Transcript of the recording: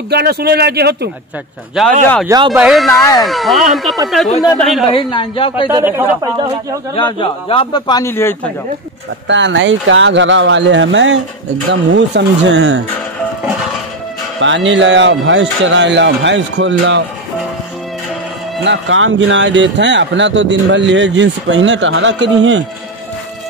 गाना सुने लागे हो तुम। अच्छा अच्छा, जाओ जाओ जाओ, बहिर ना है। हाँ, हमका पता है तुम ना बहिर हो। बहिर ना, जाओ, कह दे, पैदा हो गया हो घर। जाओ जाओ जाओ, अब पानी लिए थे, जाओ। पता नहीं कहाँ घरा वाले हमें एकदम मुँह समझे हैं। पानी ले आओ, भैंस चराए लाओ, भैंस खोल लाओ, ना काम गिनाए देते हैं। अपना तो दिन भर लिए जींस पहने टहरा करी हैं।